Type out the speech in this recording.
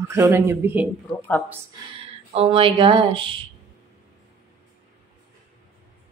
Magkaroon ng new beginning, puro cups. Oh my gosh.